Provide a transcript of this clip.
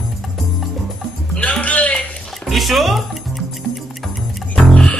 No, I'm good. You sure?